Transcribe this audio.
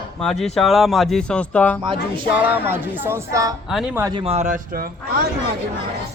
माझी शाळा, माझी संस्था. माझी शाळा, माझी संस्था. आणि माझे महाराष्ट्र. आणि माझे महाराष्ट्र.